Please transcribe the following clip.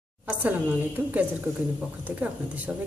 আসসালামু আলাইকুম, ক্যাজুয়াল কুকিংয়ের পক্ষ থেকে আপনাদের সবাই।